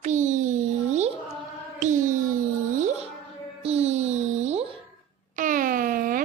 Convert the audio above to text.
P T E M.